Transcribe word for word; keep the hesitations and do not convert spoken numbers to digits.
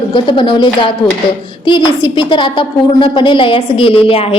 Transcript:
खरकट बनवले जात होतं. ती रेसिपी तर आता पूर्णपणे लयास गेलेली आहे.